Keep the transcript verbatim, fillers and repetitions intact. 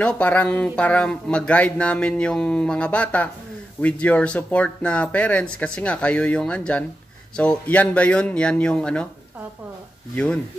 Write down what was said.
No, parang para mag-guide namin yung mga bata with your support na parents kasi nga kayo yung andyan. So, yan ba yun? Yan yung ano? Opo. Yun.